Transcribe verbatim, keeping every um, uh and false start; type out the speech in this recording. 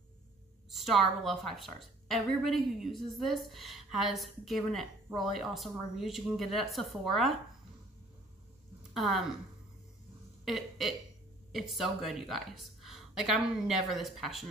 Star below five stars. Everybody who uses this has given it really awesome reviews. You can get it at Sephora. Um, it, it, it's so good, you guys. Like, I'm never this passionate.